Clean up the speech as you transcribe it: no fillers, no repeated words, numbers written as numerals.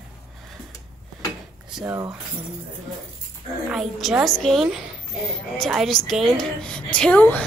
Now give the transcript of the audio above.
So I just gained 2.